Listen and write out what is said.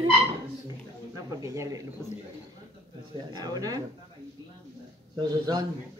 No, porque ya lo puse. Ahora. Entonces son.